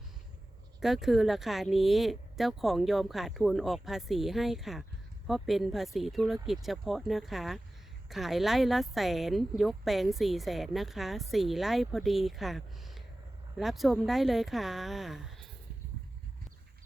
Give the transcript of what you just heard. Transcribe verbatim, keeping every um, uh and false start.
ก็คือราคานี้เจ้าของยอมขาดทุนออกภาษีให้ค่ะ เพราะเป็นภาษีธุรกิจเฉพาะนะคะ ขายไร่ละแสนยกแปลงสี่แสนนะคะสี่ไร่พอดีค่ะ รับชมได้เลยค่ะ